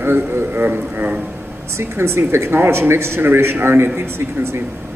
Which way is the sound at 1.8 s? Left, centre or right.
Right.